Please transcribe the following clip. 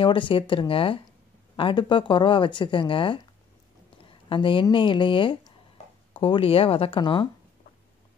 சேர்த்துருங்க. அடுப்பை குறவாக வச்சுக்கோங்க. அந்த எண்ணெயிலேயே கோழியை வதக்கணும்.